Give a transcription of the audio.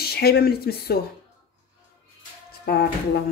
الشحيمه من تمسوها. تبارك الله.